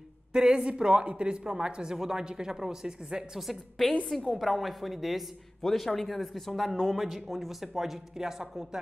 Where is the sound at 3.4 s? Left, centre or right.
Centre.